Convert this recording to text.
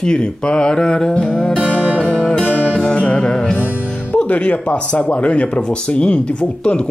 Poderia passar Guarânia para você indo e voltando.